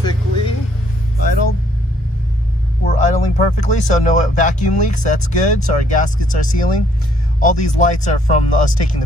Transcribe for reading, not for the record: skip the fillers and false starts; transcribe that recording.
Perfectly idled. We're idling perfectly, so no vacuum leaks. That's good. So our gaskets are sealing. All these lights are from us taking the